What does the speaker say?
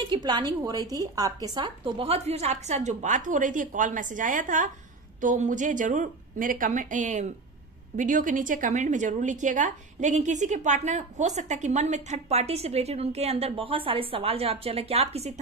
की प्लानिंग हो रही थी आपके साथ। तो बहुत व्यूअर्स आपके साथ जो बात हो रही थी, कॉल मैसेज आया था, तो मुझे जरूर मेरे कमेंट वीडियो के नीचे कमेंट में जरूर लिखिएगा। लेकिन किसी के पार्टनर हो सकता है कि मन में थर्ड पार्टी से रिलेटेड उनके अंदर बहुत सारे सवाल जवाब चले कि आप किसी।